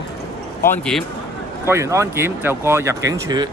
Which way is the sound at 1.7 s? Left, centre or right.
Centre.